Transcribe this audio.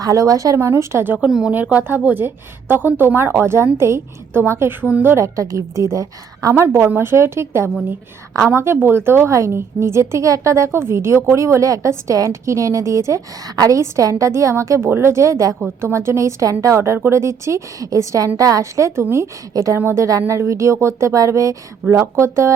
ভালোবাসার মানুষটা যখন মনের কথা বোঝে তখন তোমার অজান্তেই তোমাকে সুন্দর একটা গিফট দিয়ে দেয়। আমার বরমশাইও ঠিক তেমনই, আমাকে বলতেও হয়নি, নিজের থেকে একটা দেখো ভিডিও করি বলে একটা স্ট্যান্ড কিনে এনে দিয়েছে। আর এই স্ট্যান্ডটা দিয়ে আমাকে বললো যে দেখো তোমার জন্য এই স্ট্যান্ডটা অর্ডার করে দিচ্ছি, এই স্ট্যান্ডটা আসলে তুমি এটার মধ্যে রান্নার ভিডিও করতে পারবে, ব্লগ করতে।